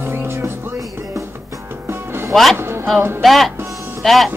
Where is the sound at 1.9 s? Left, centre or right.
Right.